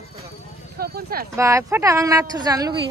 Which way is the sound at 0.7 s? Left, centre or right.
Right.